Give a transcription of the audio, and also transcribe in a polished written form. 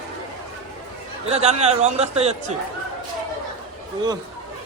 এরা জানে না রং রাস্তায় যাচ্ছে। ও।